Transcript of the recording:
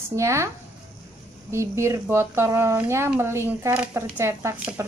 Bibir botolnya melingkar tercetak seperti.